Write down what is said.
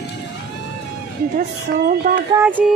दसो बाबा जी।